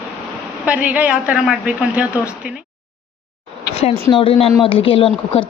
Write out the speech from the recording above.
ಬರ್ರಿ, ಈಗ ಯಾವ ಥರ ಮಾಡಬೇಕು ಅಂತ ಹೇಳಿ ತೋರಿಸ್ತೀನಿ. ಫ್ರೆಂಡ್ಸ್, ನೋಡಿರಿ, ನಾನು ಮೊದಲಿಗೆ ಇಲ್ಲಿ ಒಂದು ಕುಕ್ಕರ್.